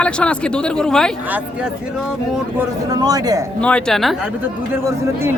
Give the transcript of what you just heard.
Collection আজকে দুধের গরু ভাই? আজকে ছিল মোট গরু ছিল 9টা। 9টা না? তার ভিতর দুধের গরু ছিল 3।